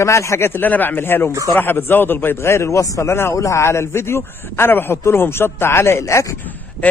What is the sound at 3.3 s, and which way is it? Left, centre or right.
A man's voice, left.